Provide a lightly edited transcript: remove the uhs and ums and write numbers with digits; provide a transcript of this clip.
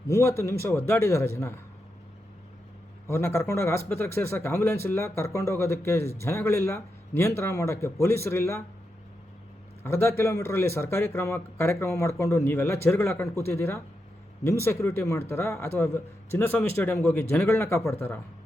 30 ನಿಮಿಷ ಒದ್ದಾಡಿದ್ದಾರೆ ಜನ. ಅವ್ರನ್ನ ಕರ್ಕೊಂಡೋಗಿ ಆಸ್ಪತ್ರೆಗೆ ಸೇರ್ಸೋಕ್ಕೆ ಆಂಬುಲೆನ್ಸ್ ಇಲ್ಲ, ಕರ್ಕೊಂಡೋಗೋದಕ್ಕೆ ಜನಗಳಿಲ್ಲ, ನಿಯಂತ್ರಣ ಮಾಡೋಕ್ಕೆ ಪೊಲೀಸರಿಲ್ಲ. ಅರ್ಧ ಕಿಲೋಮೀಟ್ರಲ್ಲಿ ಸರ್ಕಾರಿ ಕಾರ್ಯಕ್ರಮ ಮಾಡಿಕೊಂಡು ನೀವೆಲ್ಲ ಚೇರ್ಗಳು ಹಾಕೊಂಡು ಕೂತಿದ್ದೀರಾ. ನಿಮ್ಮ ಸೆಕ್ಯೂರಿಟಿ ಮಾಡ್ತಾರಾ ಅಥವಾ ಚಿನ್ನಸ್ವಾಮಿ ಸ್ಟೇಡಿಯಮ್ಗೆ ಹೋಗಿ ಜನಗಳನ್ನ ಕಾಪಾಡ್ತಾರಾ?